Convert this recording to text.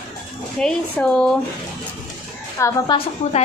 Okay, so papasok po tayo.